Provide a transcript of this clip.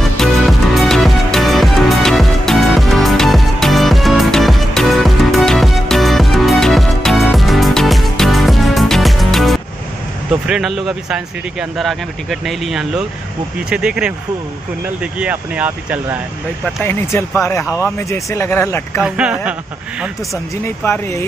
तो फ्रेंड हम लोग अभी साइंस सिटी के अंदर आ गए, अभी टिकट नहीं लिए हम लोग। वो पीछे देख रहे हैं, वो नल देखिए अपने आप ही चल रहा है। भाई पता ही नहीं चल पा रहा है, हवा में जैसे लग रहा है लटका हुआ है, हम तो समझ ही नहीं पा रहे। यही।